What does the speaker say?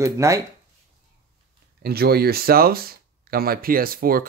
Good night. Enjoy yourselves. Got my PS4.